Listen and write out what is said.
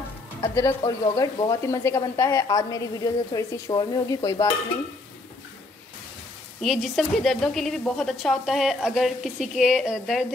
अदरक और योगर्ट बहुत ही मज़े का बनता है। आज मेरी वीडियो से थोड़ी सी शोर में होगी, कोई बात नहीं। ये जिस्म के दर्दों के लिए भी बहुत अच्छा होता है। अगर किसी के दर्द।